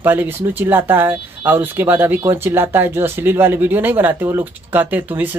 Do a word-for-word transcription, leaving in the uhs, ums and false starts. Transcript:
पहले विष्णु चिल्लाता है और उसके बाद अभी कौन चिल्लाता है, जो अश्लील वाले वीडियो नहीं बनाते वो लोग कहते हैं तुम्ही से।